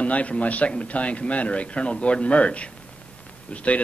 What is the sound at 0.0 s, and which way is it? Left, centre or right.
A man's voice, left.